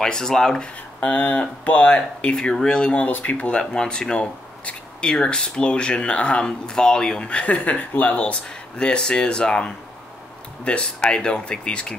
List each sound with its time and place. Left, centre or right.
0.0 s speech: centre
3.1 s speech: left